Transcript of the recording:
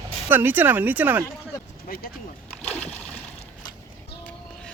নিচে নামেন, নিচে নামেন। ভাই, ক্যাচিং।